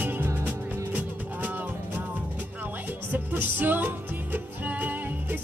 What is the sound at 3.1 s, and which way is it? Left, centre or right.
Music, right.